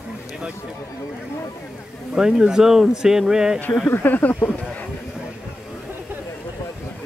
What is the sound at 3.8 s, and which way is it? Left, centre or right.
Speech, left.